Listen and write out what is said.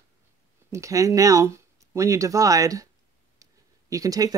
Okay, now when you divide, you can take